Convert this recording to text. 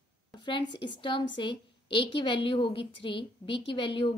Friends, इस term से a की वैल्यू होगी 3, b की वैल्यू होगी।